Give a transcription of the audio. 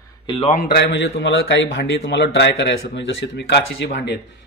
हे long dry म्हणजे तुम्हाला काही भांडी तुम्हाला ड्राय करायचं असतात, म्हणजे जसे तुम्ही काचेची भांडी आहेत.